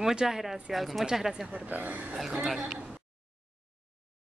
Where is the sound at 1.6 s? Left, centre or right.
Right.